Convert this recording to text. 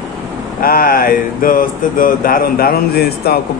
আয় দোস্ত, দারুণ দারুণ জিনিস তো, খুব।